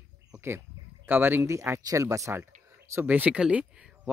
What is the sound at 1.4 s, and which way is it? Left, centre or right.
Speech, right.